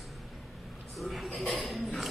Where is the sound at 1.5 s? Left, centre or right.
Centre.